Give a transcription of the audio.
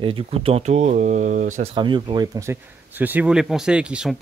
Et du coup, tantôt, ça sera mieux pour les poncer. Parce que si vous les poncez et qu'ils sont